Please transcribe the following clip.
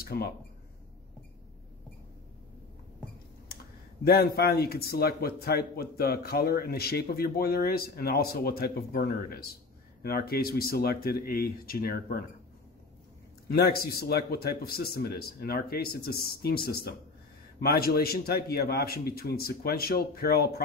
Come up. Then finally, you could select what type, what the color and the shape of your boiler is, and also what type of burner it is. In our case, we selected a generic burner. Next, you select what type of system it is. In our case, it's a steam system. Modulation type, you have option between sequential, parallel.